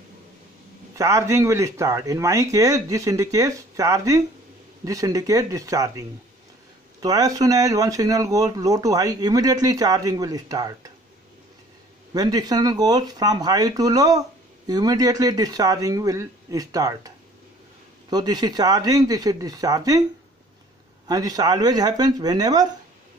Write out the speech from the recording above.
Charging will start. In my case, this indicates charging, this indicates discharging. So as soon as one signal goes low to high, immediately charging will start. When the signal goes from high to low, immediately discharging will start. So this is charging, this is discharging, and this always happens whenever